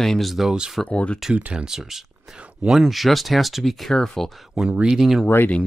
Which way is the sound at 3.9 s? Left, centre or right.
Centre.